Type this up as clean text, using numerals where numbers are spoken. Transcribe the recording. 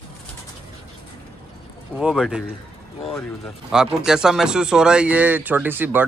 वो बैठी हुई वो और उधर। आपको कैसा महसूस हो रहा है ये छोटी सी बर्ड?